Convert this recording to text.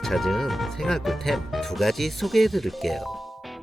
찾은 생활 꿀템 두 가지 소개해 드릴게요.